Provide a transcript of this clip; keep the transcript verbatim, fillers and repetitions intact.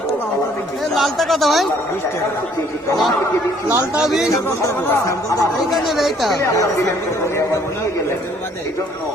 এই লালটা কত ভাই? লালটা বিশ। এইটা নেবে, এইটা। নিয়ে গেলেন। এই জন্য।